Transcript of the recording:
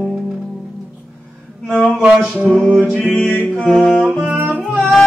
Não gosto de cama.